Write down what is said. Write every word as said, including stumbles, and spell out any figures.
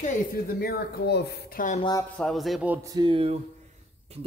Okay, through the miracle of time lapse, I was able to